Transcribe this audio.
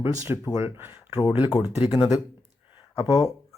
സ്ട്രിപ്പുകൾ റോഡിൽ കൊടുത്തിരിക്കുന്നത്. അപ്പോൾ